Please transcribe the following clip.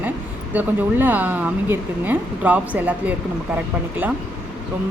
இதில் கொஞ்சம் உள்ளே அமுங்கி இருக்குங்க. ட்ராப்ஸ் எல்லாத்துலேயும் இருக்குது, நம்ம கரெக்ட் பண்ணிக்கலாம். ரொம்ப.